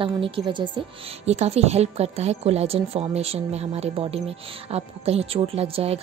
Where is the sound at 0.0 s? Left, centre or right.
Centre.